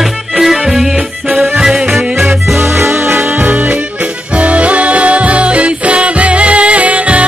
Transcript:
Tu piso Pérez. Oh, Isabela.